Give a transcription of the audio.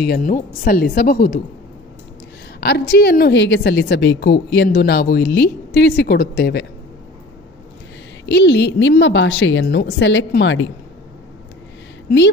ಅರ್ಜಿಯನ್ನು ಸಲ್ಲಿಸಬಹುದು. ಅರ್ಜಿಯನ್ನು ಹೇಗೆ ಸಲ್ಲಿಸಬೇಕು ಎಂದು ನಾವು ಇಲ್ಲಿ ತಿಳಿಸಿಕೊಡುತ್ತೇವೆ. ಇಲ್ಲಿ ನಿಮ್ಮ ಭಾಷೆಯನ್ನು ಸೆಲೆಕ್ಟ್ ಮಾಡಿ. ನೀವು.